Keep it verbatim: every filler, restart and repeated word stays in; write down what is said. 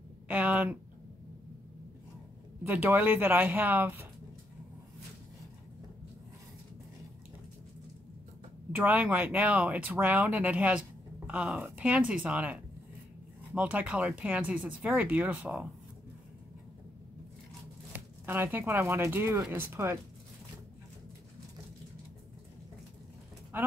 And the doily that I have drying right now, it's round and it has uh, pansies on it, multicolored pansies. It's very beautiful. And I think what I want to do is put, I